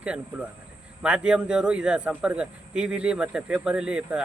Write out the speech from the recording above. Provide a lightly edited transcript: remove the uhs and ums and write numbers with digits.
ಅನುಕೂಲ ಆಗುತ್ತೆ. ಮಾಧ್ಯಮದವರು ಇದರ ಸಂಪರ್ಕ ಟಿವಿಲಿ ಮತ್ತು ಪೇಪರಲ್ಲಿ.